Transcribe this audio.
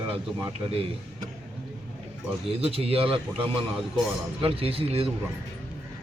వాళ్ళతో మాట్లాడి వాళ్ళకి ఏదో చెయ్యాలా, కుటుంబాన్ని ఆదుకోవాలా, అందుకని చేసేది లేదు ఇప్పుడు మనం.